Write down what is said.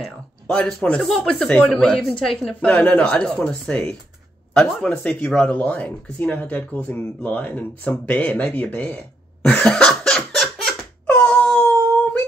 Well, I just want to. So what was the point of me even taking a photo? No. I just want to see. I just want to see if you ride a lion, because you know how Dad calls him lion and some bear, maybe a bear. Oh, we